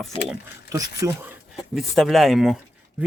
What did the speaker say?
Фолом. Тож цю відставляємо.